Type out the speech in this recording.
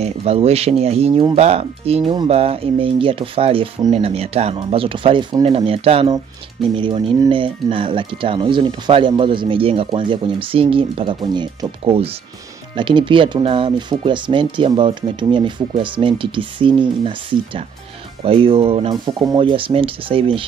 Valuation ya hii nyumba imeingia tofali 4,500 ambazo tofali 4,500 ni 4,500,000. Hizo ni tofali ambazo zimejenga kuanzia kwenye msingi mpaka kwenye top course. Lakini pia tuna mifuko ya simenti ambayo tumetumia mifuko ya simenti 96. Kwa hiyo na mfuko mmoja wa simenti sasa hivi ni